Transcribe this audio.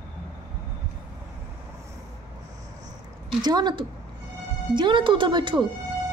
जाओ ना तू, जाओ ना तू उधर बैठो।